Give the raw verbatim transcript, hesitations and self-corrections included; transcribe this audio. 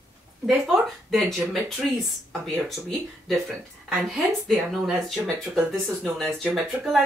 Therefore, their geometries appear to be different, and hence they are known as geometrical. This is known as geometrical.